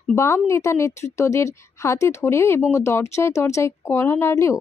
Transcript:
বাম নেতা নেতৃত্বদের হাতে ধরে এবং দরজায় দরজায় কড়া নাড়লেও।